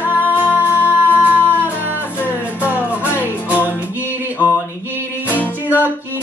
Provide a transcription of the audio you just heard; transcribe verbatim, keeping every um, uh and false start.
ラスト、はい、おにぎりおにぎり一度きり。